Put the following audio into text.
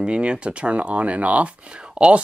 Convenient to turn on and off. Also,